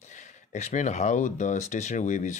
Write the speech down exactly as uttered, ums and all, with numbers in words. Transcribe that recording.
Explain how the stationary wave is.